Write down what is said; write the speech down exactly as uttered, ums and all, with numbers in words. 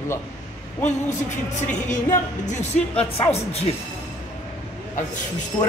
الله. وسمشي التسريح هنا بدي يصير غتسعة وستين. مش.